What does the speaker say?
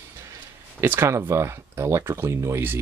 It's kind of electrically noisy.